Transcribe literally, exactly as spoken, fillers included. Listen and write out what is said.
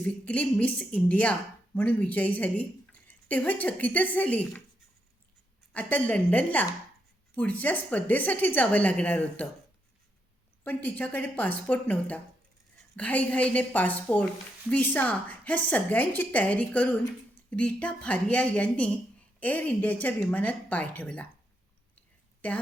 Weekly miss India म्हणून विजयी झाली तेव्हा चकितच झाली. आता लंडनला पुढच्या स्पर्धेसाठी जावं लागणार होतं, पण तिच्याकडे पासपोर्ट नव्हता. घाईघाईने पासपोर्ट, व्हिसा ह्या सगळ्यांची तयारी करून रीटा फारिया यांनी एअर इंडियाच्या विमानात पाय ठेवला. त्या.